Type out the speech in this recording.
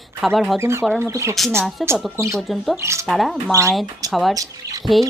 খাবার হজম করার মতো শক্তি না আসছে ততক্ষণ পর্যন্ত তারা মায়ের খাবার খেয়েই।